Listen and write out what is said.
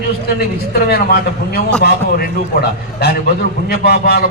చూస్తుందండి? విచిత్రమైన మాట, పుణ్యము పాపము రెండూ కూడా. దాని బదులు పుణ్యపాపాల.